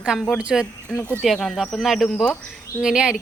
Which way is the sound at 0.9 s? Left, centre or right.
Left.